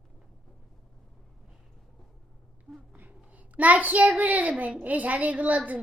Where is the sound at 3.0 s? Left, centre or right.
Right.